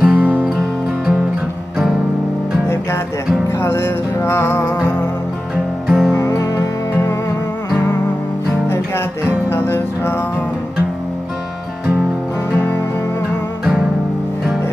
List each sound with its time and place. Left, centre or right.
0.0 s music: right
0.5 s music: centre
3.4 s music: left
5.9 s music: centre
6.2 s music: left
9.5 s music: left